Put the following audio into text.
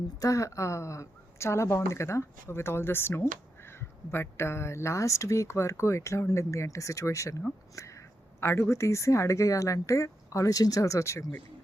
అంతా చాలా బాగుంది కదా with all the snow. But last week వరకు ఎట్లా ఉండింది అంటే సిచ్యువేషన్, అడుగు తీసి అడుగేయాలంటే ఆలోచించాల్సి వచ్చింది.